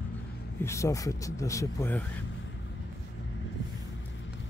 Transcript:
I Safet da se pojavi.